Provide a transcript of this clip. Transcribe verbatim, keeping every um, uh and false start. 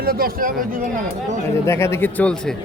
এই যে দেখা দেখি চলছে।